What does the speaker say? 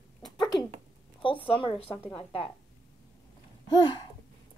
The freaking whole summer or something like that.